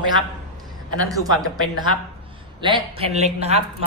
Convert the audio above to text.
ไหมครับ อันนั้นคือความจำเป็นนะครับ และแผ่นเหล็กนะครับ